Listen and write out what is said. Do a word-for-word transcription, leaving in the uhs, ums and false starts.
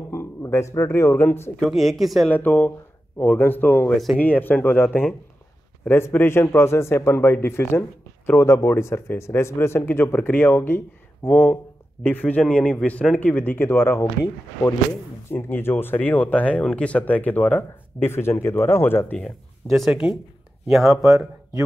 Respiratory organs क्योंकि एक ही cell है तो ऑर्गन्स तो वैसे ही एब्सेंट हो जाते हैं। Respiration process happen by diffusion through the body surface. Respiration की जो प्रक्रिया होगी वो डिफ्यूजन यानी विसरण की विधि के द्वारा होगी और ये इनकी जो शरीर होता है उनकी सतह के द्वारा डिफ्यूजन के द्वारा हो जाती है। जैसे कि यहाँ पर यू.